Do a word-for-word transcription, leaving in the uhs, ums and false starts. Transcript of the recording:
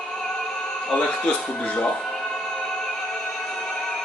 Але хтось побіжав.